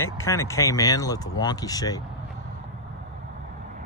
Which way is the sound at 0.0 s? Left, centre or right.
Centre.